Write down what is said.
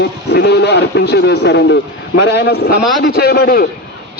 సిలువలో అర్పించి వేశారండి. మరి ఆయన సమాధి చేయబడి.